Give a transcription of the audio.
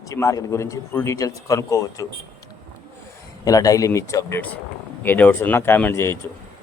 మిర్చి మార్కెట్ గురించి full details కనుక్కోవచ్చు. ఇలా డైలీ మిర్చి అప్డేట్స్. ఏ డౌట్స్ ఉన్నా కామెంట్ చేయొచ్చు.